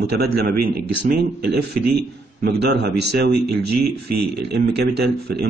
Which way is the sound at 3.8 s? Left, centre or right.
Right.